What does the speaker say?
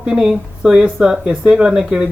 So ಎಸ್ಸೆಗಳನ್ನು ಕೇಳಿದ್ದೆ.